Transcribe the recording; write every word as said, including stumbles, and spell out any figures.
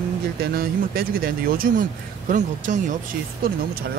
생길 때는 힘을 빼주게 되는데, 요즘은 그런 걱정이 없이 숫돌이 너무 잘